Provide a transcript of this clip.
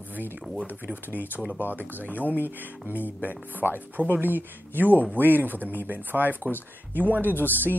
Video. Well, the video of today is all about the Xiaomi Mi Band 5. Probably you are waiting for the Mi Band 5 because you wanted to see.